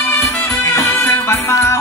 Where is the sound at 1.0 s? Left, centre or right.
Left.